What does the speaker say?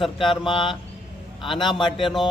સરકારમાં આના માટેનો.